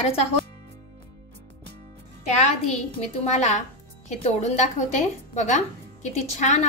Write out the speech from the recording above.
आहोत. त्याआधी मी तुम्हाला हे तोडून दाखवते. बघा किती छान.